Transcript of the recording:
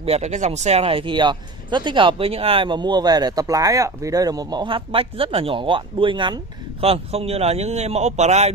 Biệt là cái dòng xe này thì rất thích hợp với những ai mà mua về để tập lái ạ, vì đây là một mẫu hatchback rất là nhỏ gọn, đuôi ngắn, không như là những mẫu Pride.